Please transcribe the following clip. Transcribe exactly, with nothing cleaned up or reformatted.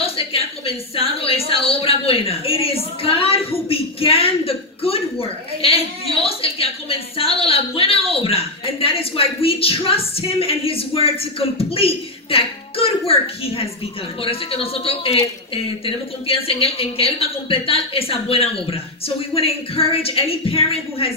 El que ha comenzado esa obra buena. It is God who began the good work. Es Dios el que ha comenzado la buena obra. And that is why we trust Him and His word to complete that good work He has begun. Por eso es que nosotros eh, eh, tenemos confianza en Él, en que Él va a completar esa buena obra. So we want to encourage any parent who has